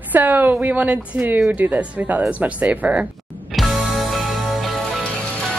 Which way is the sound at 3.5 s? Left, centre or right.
Centre.